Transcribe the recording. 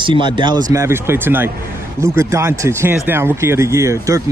See my Dallas Mavericks play tonight. Luka Doncic, hands down, rookie of the year. Dirk.